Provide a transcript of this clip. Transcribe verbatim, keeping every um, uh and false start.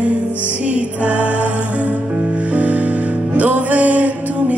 Dove tu mi